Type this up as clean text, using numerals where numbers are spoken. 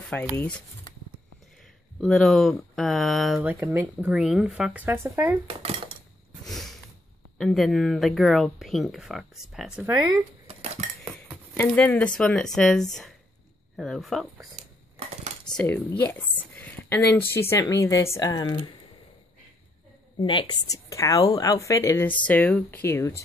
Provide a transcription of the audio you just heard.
These little, like a mint green fox pacifier. And then the girl pink fox pacifier. And then this one that says, hello, folks. So, yes. And then she sent me this next cow outfit. It is so cute.